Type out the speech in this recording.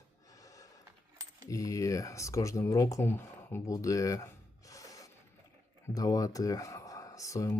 І з кожним роком буде давати своєму.